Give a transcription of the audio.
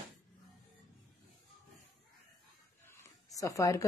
Sapphire.